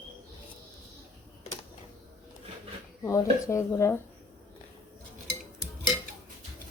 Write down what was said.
মরিচের গুঁড়া।